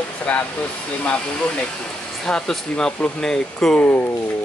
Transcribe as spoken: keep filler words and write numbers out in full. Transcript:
seratus lima puluh nego. seratus lima puluh nego.